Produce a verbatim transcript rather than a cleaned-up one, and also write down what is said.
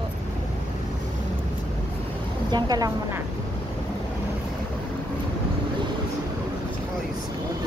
Diyan ka lang muna.